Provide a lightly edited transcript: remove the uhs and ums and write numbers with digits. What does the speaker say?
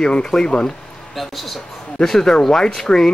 In Cleveland. This is their widescreen.